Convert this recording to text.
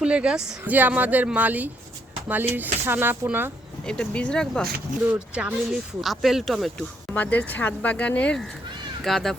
ফুলের গাছ, যে আমাদের মালির ছানা পোনা, এটা বীজ রাখবা। সুন্দর চামেলি ফুল, আপেল টমেটো, আমাদের ছাদ বাগানের গাঁদা।